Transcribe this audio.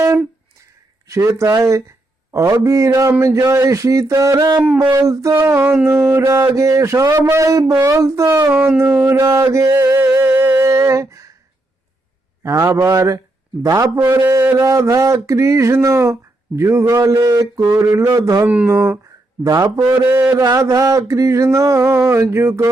সেতায় অবিরাম জয় সীতারাম বলতো অনুরাগে, সবাই বলতো অনুরাগে। আবার দ্বাপরে রাধা কৃষ্ণ যুগলে করল ধন্য, দ্বাপরে রাধা কৃষ্ণ।